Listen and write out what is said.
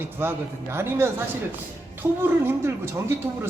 구하거든요. 아니면 사실 토불은 힘들고 전기톱으로.